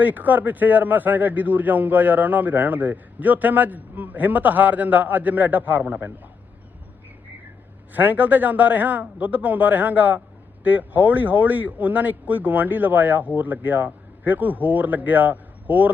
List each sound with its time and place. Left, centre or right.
0.0 s a man's voice: right
7.9 s a man's voice: right